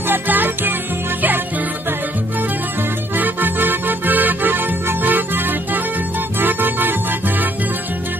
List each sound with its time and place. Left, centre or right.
0.1 s music: right
3.2 s music: right